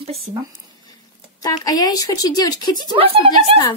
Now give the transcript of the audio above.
Спасибо. Так, а я еще хочу, девочки, хотите маску для сна?